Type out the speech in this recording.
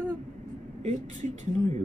え、ついてないよ。